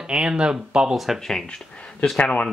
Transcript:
And the bubbles have changed. Just kind of wanted